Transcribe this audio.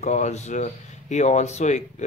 Because he also